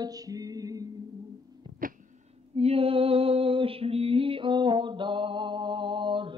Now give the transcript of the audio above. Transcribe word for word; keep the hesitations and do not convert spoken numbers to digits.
Jeśli o dar.